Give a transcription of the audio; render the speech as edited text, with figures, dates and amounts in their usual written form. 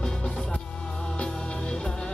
Silent.